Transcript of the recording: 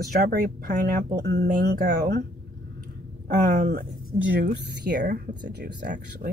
Strawberry pineapple mango juice here. It's a juice actually.